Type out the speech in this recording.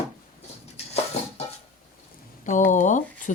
넣어.